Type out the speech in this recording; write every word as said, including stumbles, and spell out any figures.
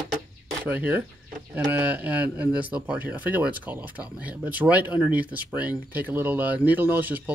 It's right here, and, uh, and, and this little part here. I forget what it's called off the top of my head, but it's right underneath the spring. Take a little uh, needle nose, just pull.